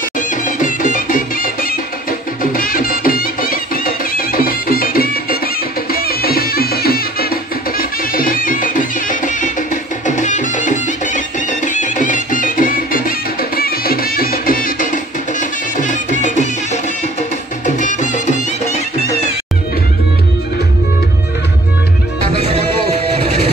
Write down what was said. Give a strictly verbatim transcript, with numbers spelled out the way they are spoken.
ଦର୍ଶକ ବନ୍ଧୁ।